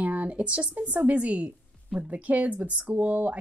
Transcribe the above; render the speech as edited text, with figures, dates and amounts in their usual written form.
And it's just been so busy with the kids, with school. I